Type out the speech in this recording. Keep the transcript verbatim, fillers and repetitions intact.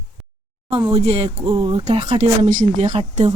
ওই যে কাটিবার মেশিন দিয়ে কাটতে।